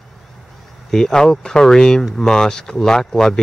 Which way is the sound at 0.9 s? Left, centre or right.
Centre.